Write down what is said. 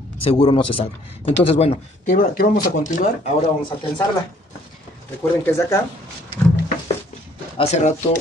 Seguro no se salga. Entonces, bueno, ¿qué vamos a continuar? Ahora vamos a tensarla. Recuerden que es de acá. Hace rato.